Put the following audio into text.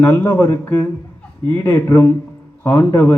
நல்லவருக்கு ஈடேற்றம் ஆண்டவர்.